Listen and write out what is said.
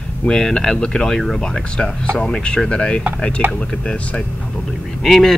when I look at all your robotic stuff. So I'll make sure that I take a look at this. I'd probably rename it.